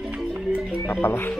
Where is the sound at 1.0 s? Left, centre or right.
Left.